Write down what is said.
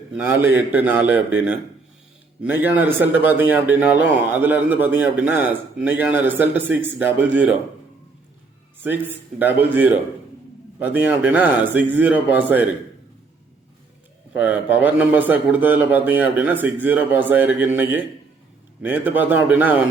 484 அப்படின்னு. இன்னைக்கான ரிசல்ட் பார்த்தீங்க அப்படின்னாலும் அதுலேருந்து பார்த்தீங்க அப்படின்னா இன்னைக்கான ரிசல்ட் 600 600 பார்த்தீங்க அப்படின்னா 60 பாஸ் ஆயிருக்கு. இப்போ பவர் நம்பர்ஸை கொடுத்ததில் பார்த்தீங்க அப்படின்னா 60 பாஸ் ஆயிருக்கு இன்னைக்கு. நேற்று பார்த்தோம் அப்படின்னா.